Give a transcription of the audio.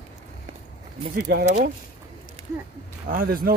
ما في كهرباء؟ There's no.